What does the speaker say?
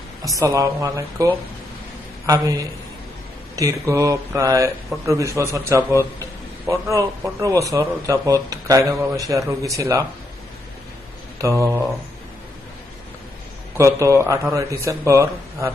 আসসালামু আলাইকুম। আমি দীর্ঘ প্রায় 15-20 বছর যাবৎ 15 বছর যাবৎ গাইনোকোমাস্টিয়ার রোগী ছিলাম। তো গত 18 ডিসেম্বর।